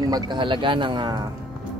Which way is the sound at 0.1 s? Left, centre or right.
Centre.